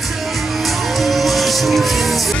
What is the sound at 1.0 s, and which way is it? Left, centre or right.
Music, centre.